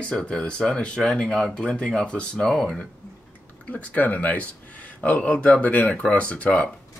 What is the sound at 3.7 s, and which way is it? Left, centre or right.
Speech, left.